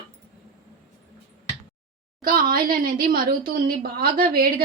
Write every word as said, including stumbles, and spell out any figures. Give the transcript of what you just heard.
ఇంకా ఆయిల్ అనేది మరుగుతుంది, బాగా వేడిగా.